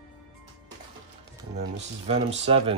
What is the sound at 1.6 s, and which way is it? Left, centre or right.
Speech, centre.